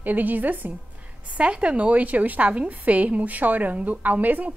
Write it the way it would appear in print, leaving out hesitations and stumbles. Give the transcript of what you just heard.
Ele diz assim: certa noite eu estava enfermo, chorando, ao mesmo